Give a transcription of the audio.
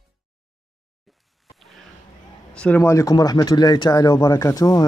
السلام عليكم ورحمة الله تعالى وبركاته.